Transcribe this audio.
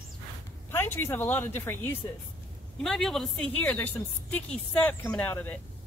Pine trees have a lot of different uses. You might be able to see here there's some sticky sap coming out of it.